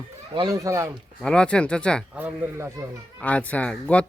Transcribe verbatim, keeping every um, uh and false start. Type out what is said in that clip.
ওয়ালাইকুম সালাম। ভালো আছেন চাচা? আলহামদুলিল্লাহ, আছি ভালো। আচ্ছা, গত।